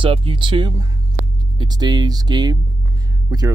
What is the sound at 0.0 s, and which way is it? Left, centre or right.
Speech, right.